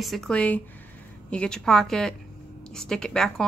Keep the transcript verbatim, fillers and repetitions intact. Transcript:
Basically, you get your pocket, you stick it back on.